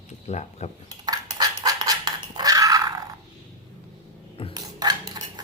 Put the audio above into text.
ลาบครับ